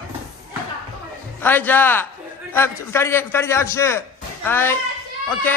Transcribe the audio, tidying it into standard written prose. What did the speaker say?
はい、じゃあ、二人で握手。はい、オッケー。